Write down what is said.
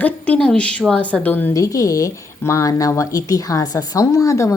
ಜಗತ್ತಿನ ವಿಶ್ವಾಸದೊಂದಿಗೆ ಮಾನವ ಇತಿಹಾಸ ಸಂವಾದವನ್ನು.